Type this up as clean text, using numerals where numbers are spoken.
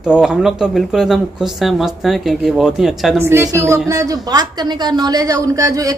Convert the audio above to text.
तो हम लोग तो बिल्कुल एकदम खुश हैं, मस्त हैं, क्योंकि बहुत ही अच्छा एकदम इसलिए कि वो अपना जो बात करने का नॉलेज है, उनका जो एक।